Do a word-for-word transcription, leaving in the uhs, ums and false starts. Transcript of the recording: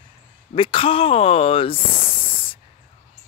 Because